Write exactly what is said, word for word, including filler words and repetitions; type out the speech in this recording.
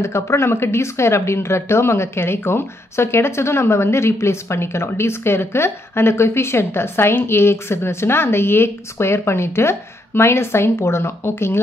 அதுக்கப்புறம் நமக்கு D square அப்படின்ற டேர்ம் அங்கே கிடைக்கும். ஸோ கிடைச்சதும் நம்ம வந்து ரீப்ளேஸ் பண்ணிக்கணும். டி ஸ்கொயருக்கு அந்த coefficient sign ax இருந்துச்சுன்னா அந்த ஏ ஸ்கொயர் பண்ணிவிட்டு மைனஸ் சைன் போடணும். ஓகேங்களா?